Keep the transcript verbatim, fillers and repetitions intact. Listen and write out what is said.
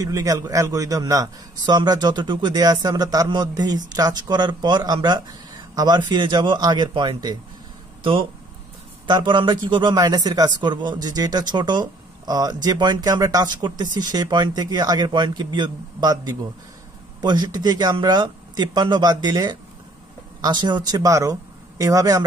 Scheduling algorithm না। So আমরা যতটুকু দেয়া আছে আমরা তার মধ্যেই টাচ করার পর আমরা আবার ফিরে যাব আগের পয়েন্টে। তো তারপর আমরা কি করব, মাইনাসের কাজ করব, যে যেটা ছোট, যে পয়েন্টকে আমরা টাচ করতেছি সেই পয়েন্ট থেকে আগের পয়েন্টকে বাদ দিব। পঁয়ষট্টি থেকে আমরা তিপ্পান্ন বাদ দিলে আসে হচ্ছে বারো। এভাবে আমরা।